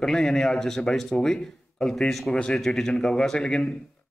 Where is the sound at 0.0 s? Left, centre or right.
Centre.